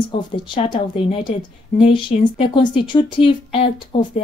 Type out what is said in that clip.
Of the Charter of the United Nations, the Constitutive Act of the